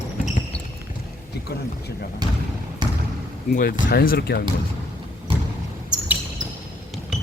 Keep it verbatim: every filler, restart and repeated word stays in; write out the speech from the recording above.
뒷걸음질하가. 뭔가 자연스럽게 하는 거지.